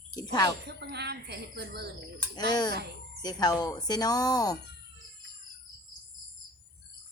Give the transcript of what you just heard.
กินข้าว คือประงามใส่เฮ็ดเวิร์นๆอยู่ เออ สิเข้าเซโน.